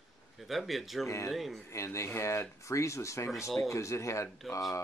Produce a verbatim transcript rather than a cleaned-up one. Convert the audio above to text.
Okay, that'd be a German and, name. And they had, Fries was famous Holland, because it had Dutch.